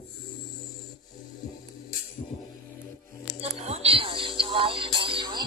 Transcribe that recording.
The Bluetooth device is ready.